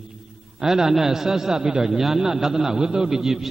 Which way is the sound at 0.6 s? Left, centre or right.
Centre.